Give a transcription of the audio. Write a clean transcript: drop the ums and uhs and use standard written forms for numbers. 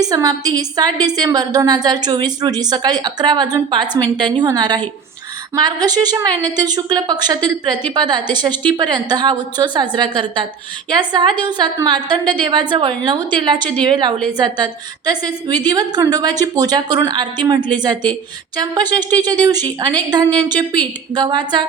समाप्ती ही 7 डिसेंबर 2024 रोजी सकाळी 11 वाजून 5 मिनिटांनी होणार आहे. मार्गशीर्ष महिन्यातील शुक्ल पक्षातील प्रतिपदा ते षष्ठीपर्यंत हा उत्सव साजरा करतात. या 6 दिवसात मार्तंड देवाजवळ 9 तेलाचे दिवे लावले जातात. तसेच विधिवत खंडोबाची पूजा करून आरती म्हटली जाते. चंपाषष्ठीच्या दिवशी अनेक धान्यांचे पीठ, गव्हाचा.